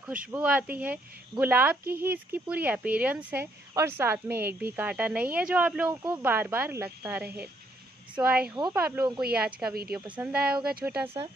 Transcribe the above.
खुशबू आती है, गुलाब की ही इसकी पूरी अपीयरेंस है और साथ में एक भी कांटा नहीं है जो आप लोगों को बार बार लगता रहे। सो I hope आप लोगों को ये आज का वीडियो पसंद आया होगा छोटा सा।